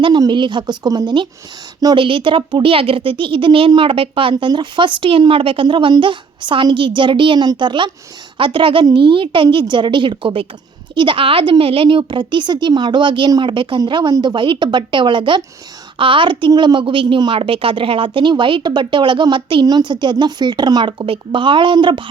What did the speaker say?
ನಮ್ಮ ಮಿಲ್ಲಿಗೆ ಹಾಕಿಸ್ಕೊಂಬಂದಿನಿ. ನೋಡಿ, ಇಲ್ಲಿ ಈ ಥರ ಪುಡಿ ಆಗಿರ್ತೈತಿ. ಇದನ್ನ ಏನು ಮಾಡಬೇಕಪ್ಪ ಅಂತಂದ್ರೆ, ಫಸ್ಟ್ ಏನು ಮಾಡ್ಬೇಕಂದ್ರೆ ಒಂದು ಸಾನ್ಗಿ ಜರಡಿ ಏನಂತಾರಲ್ಲ, ಅದ್ರಾಗ ನೀಟಂಗಿ ಜರಡಿ ಹಿಡ್ಕೋಬೇಕು. ಇದು ಆದಮೇಲೆ ನೀವು ಪ್ರತಿ ಸತಿ ಮಾಡುವಾಗ ಏನು ಮಾಡ್ಬೇಕಂದ್ರೆ, ಒಂದು ವೈಟ್ ಬಟ್ಟೆ ಒಳಗೆ 6 ತಿಂಗಳ ಮಗುವಿಗೆ ನೀವು ಮಾಡಬೇಕಾದ್ರೆ ಹೇಳತ್ತೀನಿ, ವೈಟ್ ಬಟ್ಟೆ ಒಳಗೆ ಮತ್ತೆ ಇನ್ನೊಂದು ಸತಿ ಅದನ್ನ ಫಿಲ್ಟರ್ ಮಾಡ್ಕೋಬೇಕು. ಭಾಳ ಅಂದ್ರೆ ಭಾಳ.